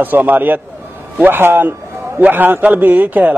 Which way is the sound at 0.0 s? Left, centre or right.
Right.